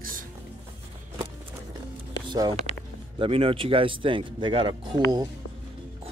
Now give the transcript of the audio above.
So let me know what you guys think. They got a cool,